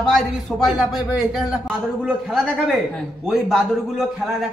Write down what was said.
লাফায়, দেখবি সোফায় লাফায়, এখানে লাফায়, বাদরগুলো খেলা দেখাবে। ওই বাদরগুলো খেলা।